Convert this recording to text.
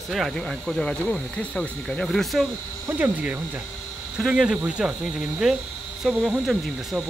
아직 안 꽂아가지고 테스트하고 있으니까요. 그리고 혼자 움직여요. 혼자. 조종기는 저기 보이시죠? 조종기 저기 있는데 서보가 혼자 움직입니다. 서보.